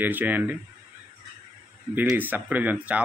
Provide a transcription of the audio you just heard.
Share చేయండి, please subscribe చేయండి. చాలా.